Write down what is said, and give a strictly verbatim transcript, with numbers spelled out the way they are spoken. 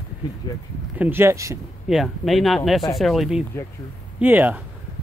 Conjecture. Conjecture. Yeah, may not necessarily be conjecture. Yeah.